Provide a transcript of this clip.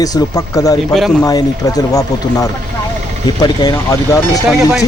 కేసులు పక్కదారి పడుతున్నాయని ప్రజలు వాపోతున్నారు. ఇప్పటికైనా అధికారులు స్పందించి.